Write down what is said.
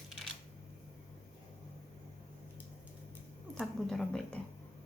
Так буду робити.